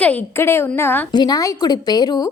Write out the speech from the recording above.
ఇక్కడే ఉన్న వినాయకుడి పేరు